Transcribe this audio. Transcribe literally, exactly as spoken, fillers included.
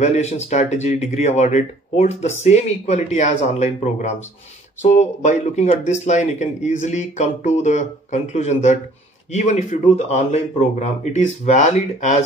Evaluation strategy, degree awarded holds the same equality as online programs. So by looking at this line, you can easily come to the conclusion that even if you do the online program, it is valid as.